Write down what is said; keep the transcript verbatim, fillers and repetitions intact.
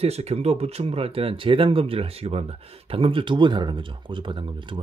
에서 경도 부착물 할 때는 재담금질을 하시기 바랍니다. 담금질 두 번 하라는 거죠. 고주파 담금질 두 번.